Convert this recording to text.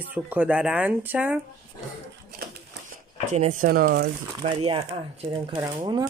Succo d'arancia, ce ne sono svariati, ah, ce n'è ancora uno.